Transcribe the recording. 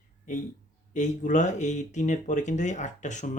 এইগুলা এই 3-এর পরে কিন্তু এই 8টা শূন্য।